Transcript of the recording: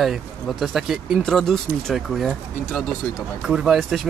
Ej, bo to jest takie introduce me, czeku, nie? Introdusuj, Tomek. Kurwa, jesteśmy.